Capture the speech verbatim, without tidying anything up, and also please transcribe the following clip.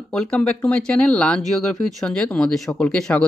Welcome back to my channel Learn Geography with Sanjay, তোমাদের সকলকে স্বাগত।